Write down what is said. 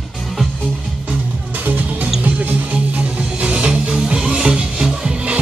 (no speech)